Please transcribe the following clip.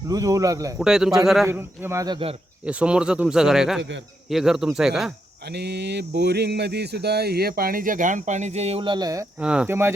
Loose होऊ लागलाय. कुठं आहे तुमचं घर? पाणी फिरून, हे माझं घर. हे समोरचं तुमचं घर आहे का? समोरचं घर. हे घर तुमचं आहे का? आणि बोरिंग मध्ये सुद्धा हे पाणी जे घाण पाणी जे येऊ लागलंय ते माझ्या.